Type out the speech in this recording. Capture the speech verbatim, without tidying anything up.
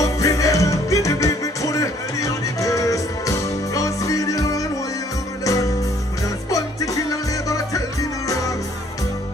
Up in there, in the big big to the heavy on the case. Don't speed you run, what you ever done. But that's Bounty Killer never tell me no wrong.